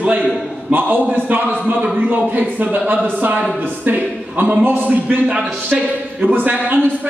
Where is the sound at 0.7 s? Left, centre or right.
Right.